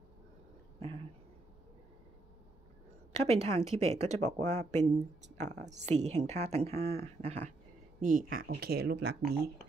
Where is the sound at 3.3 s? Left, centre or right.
Right.